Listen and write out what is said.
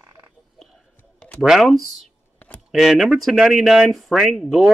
Browns. And number 299, Frank Gore.